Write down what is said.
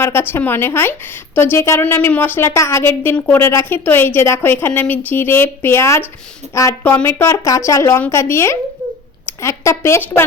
কাছে মনে হয়। তো যে কারণে আমি মশলাটা আগের দিন করে রাখি। তো এই যে দেখো, এখানে আমি জিরে, পেঁয়াজ আর টমেটো আর কাঁচা লঙ্কা দিয়ে একটা পেস্ট।